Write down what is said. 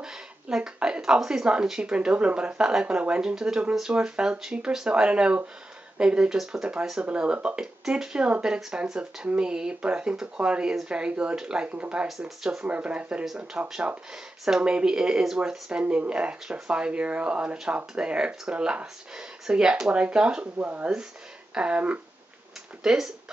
Like, obviously it's not any cheaper in Dublin, but I felt like when I went into the Dublin store it felt cheaper, so I don't know, maybe they've just put their price up a little bit, but it did feel a bit expensive to me. But I think the quality is very good, like in comparison to stuff from Urban Outfitters and Topshop, so maybe it is worth spending an extra €5 on a top there if it's going to last. So yeah, what I got was this.